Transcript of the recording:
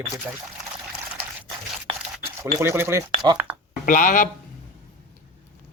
คนเลย คนเลย คนเลย คนเลย อ๋อ ปลาครับ